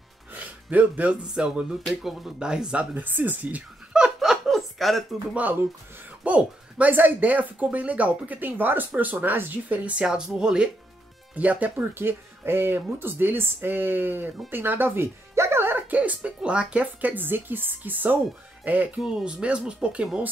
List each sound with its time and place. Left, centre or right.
0.3 s a sound: right
1.3 s speech: centre
2.8 s speech: right
3.9 s laughter: centre
4.5 s a sound: centre
6.2 s speech: right
10.0 s speech: centre
11.3 s speech: right
11.9 s speech: right
15.6 s music: right
16.0 s speech: right
16.8 s speech: right
19.2 s speech: right